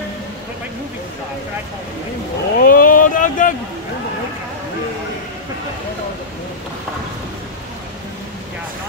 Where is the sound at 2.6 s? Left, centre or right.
Left.